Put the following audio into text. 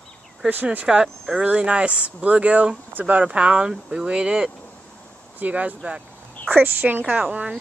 Christian just got a really nice bluegill. It's about a pound. We weighed it. See you guys back. Christian caught one.